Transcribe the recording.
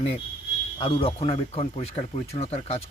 আরও রক্ষণাবেক্ষণ, পরিষ্কার পরিচ্ছন্নতার কাজ।